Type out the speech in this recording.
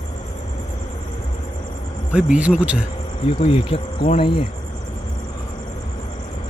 भाई बीच में कुछ है। ये कोई है क्या? कौन है ये?